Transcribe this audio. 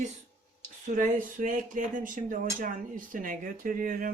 Surayı su ekledim. Şimdi ocağın üstüne götürüyorum.